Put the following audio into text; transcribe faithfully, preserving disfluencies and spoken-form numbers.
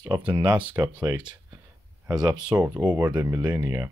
Of the Nazca Plate has absorbed over the millennia.